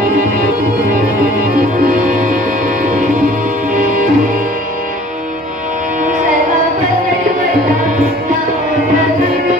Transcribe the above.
सर्व.